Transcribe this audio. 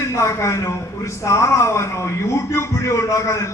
ഉണ്ടാക്കാനോ ഒരു star ആവാനോ YouTube video ഉണ്ടാക്കാനോ.